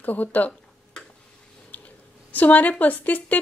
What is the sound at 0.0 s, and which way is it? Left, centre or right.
Speech, left.